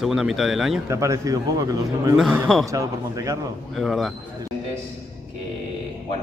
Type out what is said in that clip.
Segunda mitad del año. ¿Te ha parecido poco que los números hayan fichado por Montecarlo? Es verdad. Que, bueno,